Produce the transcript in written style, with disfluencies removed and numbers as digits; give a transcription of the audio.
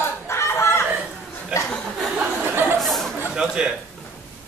小姐。